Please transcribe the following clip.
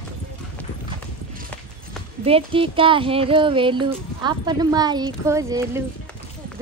बेटी काहे रोवेलू, आपन माई खोजेलू।